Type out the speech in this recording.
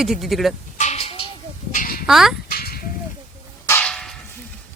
तिकडं. हा.